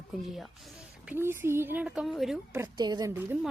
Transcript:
ചെയ്യാം. പിന്നെ ഈ സീറ്റിനടക്കം ഒരു പ്രത്യേകത ഉണ്ട്. ഇത്.